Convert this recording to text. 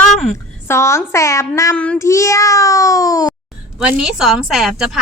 อง สองแสบนำเที่ยว วันนี้สองแสบจะพา